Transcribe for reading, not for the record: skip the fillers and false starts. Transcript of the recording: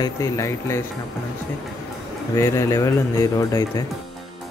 అయితే ఈ లైట్లు వేసినప్పటి నుంచి వేరే లెవెల్ ఉంది రోడ్డు అయితే.